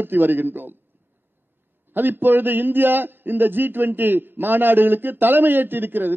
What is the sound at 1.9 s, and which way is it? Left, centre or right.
A man's voice, right.